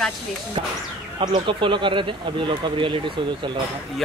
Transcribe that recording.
आप lockup follow कर रहे थे अभी, lockup reality show जो चल रहा था?